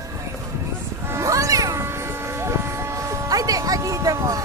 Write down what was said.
Molim! Ajde, ajde idemo.